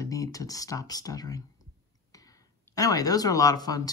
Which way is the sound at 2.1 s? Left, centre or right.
Centre.